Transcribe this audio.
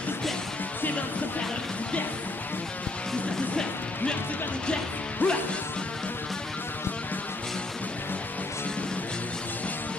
Ses mains se faire.